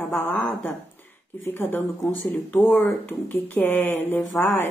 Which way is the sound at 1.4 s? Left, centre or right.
Left.